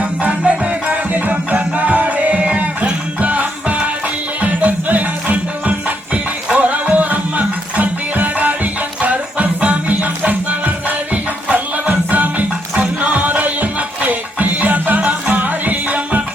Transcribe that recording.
தன்னே நானினம் தன்னானே. ரெண்டாம்பாடி எடுத்து ரெண்டு வண்ணக்கிளி ஓர ஓரம்மா பத்திரகாளியம் கருப்பசாமியம் பெத்தவர் தேவியம் வல்லவர் சாமி முன்னோர என்ன பேச்சிய தல மாரியம்மா.